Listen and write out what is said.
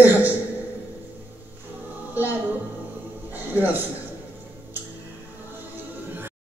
Dejas? Claro. Gracias.